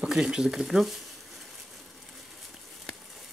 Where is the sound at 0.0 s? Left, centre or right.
Centre.